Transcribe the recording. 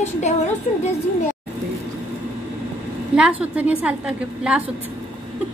እንዳይሆን እሱ እንደዚህ ነው። ላሱት፣ እኔ ሳልጠግብ ላሱት።